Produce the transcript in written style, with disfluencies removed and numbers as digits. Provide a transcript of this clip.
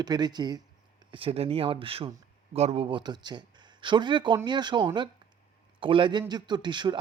পেরেছি সেটা নিয়ে আমার ভীষণ গর্ববোধ হচ্ছে। শরীরে কর্নিয়া সহ অনেক কোলাজেনযুক্ত টিস্যুর।